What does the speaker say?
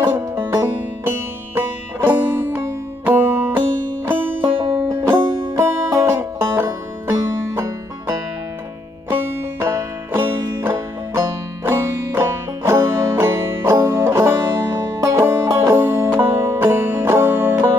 (no speech)